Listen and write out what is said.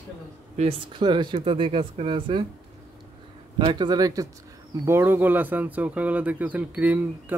Paste কালারের সুতা দিয়ে কাজ করা আছে। আর একটা যারা একটু বড় গলা চান, চৌখা গলা দেখতে পাচ্ছেন, ক্রিম।